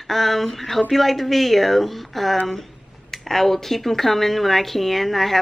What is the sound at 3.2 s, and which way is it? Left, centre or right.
A woman's voice, centre.